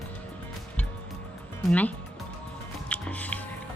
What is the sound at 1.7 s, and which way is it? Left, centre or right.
Music, left.